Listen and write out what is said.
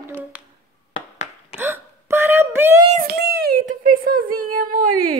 Parabéns, Li! Tu fez sozinha, amor.